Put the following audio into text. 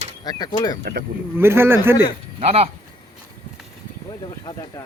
একটা কোলে। একটা কুলে। মেরে ফেললেন ফেলে। না না। ওই দেখো সাদাটা।